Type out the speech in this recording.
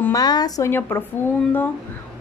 Más sueño profundo.